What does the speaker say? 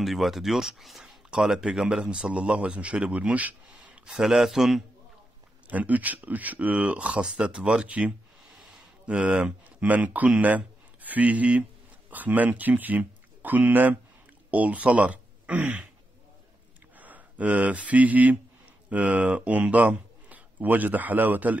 Rivayet ediyor. Kale Peygamber Efendimiz sallallahu aleyhi ve sellem şöyle buyurmuş. Selâthun, yani üç haslet var ki men kunne fihi, men kim ki kunne olsalar fihi onda vecede halavetel.